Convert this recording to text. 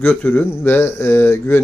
Götürün ve güven.